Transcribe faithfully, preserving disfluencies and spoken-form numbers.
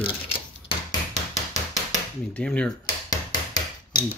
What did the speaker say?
I mean, damn near.